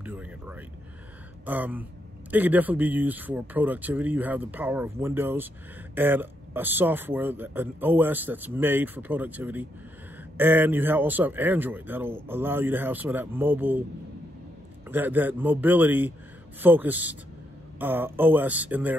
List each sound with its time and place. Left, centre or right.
0.0 s a sound: centre
1.4 s speech: centre
14.9 s speech: centre